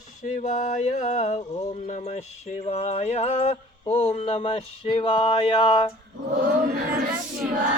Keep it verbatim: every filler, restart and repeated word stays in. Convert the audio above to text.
ಶಿವಾಯ, ಓಂ ನಮಃ ಶಿವಾಯ, ಓಂ ನಮಃ ಶಿವಾಯ.